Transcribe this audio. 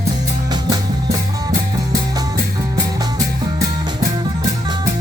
(no speech)